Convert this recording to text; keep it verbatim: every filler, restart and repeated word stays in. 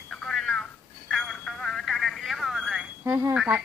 করে নাও, কাপড় তো টাকা দিলে পাওয়া যায়। হ্যাঁ হ্যাঁ।